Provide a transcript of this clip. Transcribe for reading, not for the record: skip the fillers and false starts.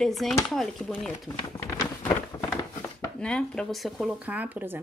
Presente, olha que bonito. Né? Pra você colocar, por exemplo.